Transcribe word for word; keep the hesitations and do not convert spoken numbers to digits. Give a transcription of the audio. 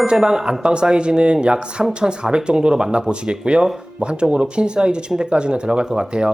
번째 방 안방 사이즈는 약 삼천사백 정도로 만나보시겠고요. 뭐 한쪽으로 퀸 사이즈 침대까지는 들어갈 것 같아요.